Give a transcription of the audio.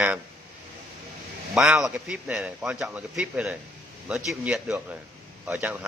Bao là cái phíp này, quan trọng là cái phíp này này, nó chịu nhiệt được này, ở trạng thái.